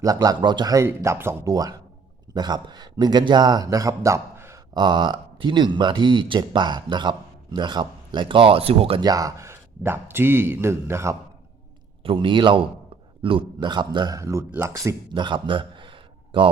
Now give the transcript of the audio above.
หลักๆเราจะให้ดับ 2 ตัว นะครับ1กันยานะครับดับ ที่ 1 มาที่ 78 นะครับและก็ 16 กันยาดับที่ 1 นะครับ ตรงนี้เราหลุดนะครับนะหลุดหลัก 10 นะครับนะ ก็